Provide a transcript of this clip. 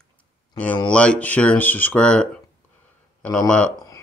And like, share, and subscribe. And I'm out.